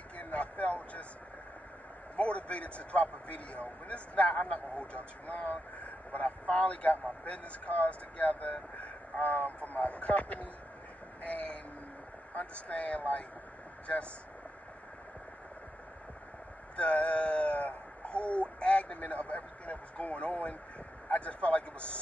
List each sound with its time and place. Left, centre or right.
0.2 s a sound: left
2.1 s a man's voice: left
16.7 s a man's voice: left